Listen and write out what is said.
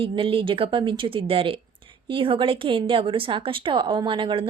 ಲೀಗ್ನಲ್ಲಿ ಜಗಪ್ಪ ಮಿಂಚುತ್ತಿದ್ದಾರೆ. ಈ ಹೊಗಳಿಕೆ ಹಿಂದೆ ಅವರು ಸಾಕಷ್ಟು ಅವಮಾನಗಳನ್ನು.